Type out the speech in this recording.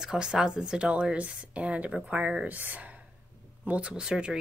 It costs thousands of dollars and it requires multiple surgeries.